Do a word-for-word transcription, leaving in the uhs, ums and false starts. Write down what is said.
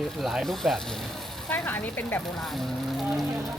หลายรูปแบบอยู่นะ ใช่ค่ะ อันนี้เป็นแบบโบราณ อืม